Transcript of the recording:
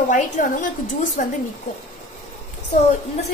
ஒயிட்ல வந்து உங்களுக்கு ஜூஸ் வந்து நிற்கும். ஸோ இந்த